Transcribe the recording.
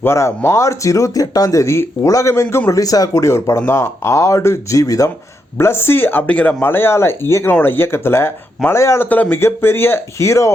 வர மார்ச் 28ஆம் தேதி உலகமெங்கும் ரிலீஸ் ஆகக்கூடிய ஒரு படம் தான் ஆடு ஜீவிதம். பிளஸ்ஸி அப்படிங்கிற மலையாள இயக்குனரோட இயக்கத்தில் மலையாளத்தில் மிகப்பெரிய ஹீரோ.